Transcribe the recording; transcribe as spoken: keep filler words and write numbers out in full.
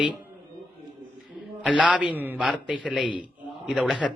அல்லாவின் வார்த்தைகளை இந்த உலக.